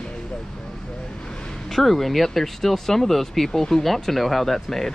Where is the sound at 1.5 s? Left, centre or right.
Centre.